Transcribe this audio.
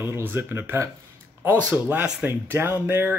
A little zip and a pep. Also, last thing down there.